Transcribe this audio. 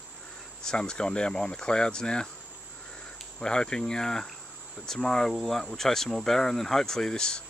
Sun's gone down behind the clouds now. We're hoping that tomorrow we'll chase some more barra, and then hopefully this